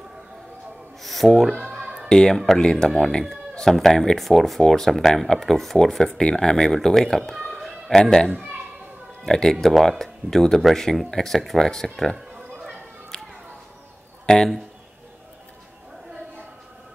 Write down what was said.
4 a.m. early in the morning. Sometime at 4:04, sometime up to 4:15 I am able to wake up. And then I take the bath, do the brushing, etc., etc. And